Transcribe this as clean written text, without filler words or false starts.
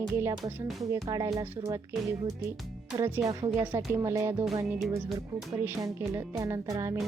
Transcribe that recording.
गेल्यापासून फुगे काढायला सुरुवात केली होती. खरंच या फुग्यासाठी मला या दोघांनी दिवसभर खूप परेशान केलं. त्यानंतर आम्ही.